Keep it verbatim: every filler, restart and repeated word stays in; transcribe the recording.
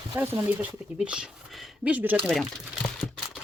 Зараз у мене іграшки такі більш, більш бюджетний варіант.